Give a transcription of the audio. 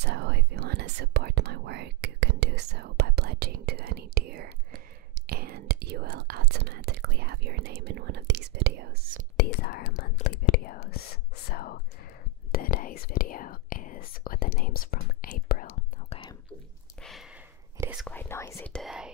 So if you want to support my work, you can do so by pledging to any tier, and you will automatically have your name in one of these videos. These are monthly videos, so today's video is with the names from April, okay? It is quite noisy today.